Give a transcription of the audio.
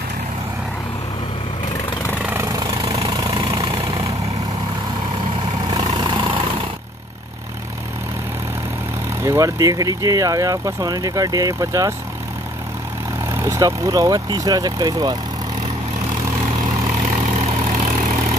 एक बार देख लीजिए, ये आ गया आपका सोनालिका DI 50। इसका पूरा होगा तीसरा चक्कर इस बार।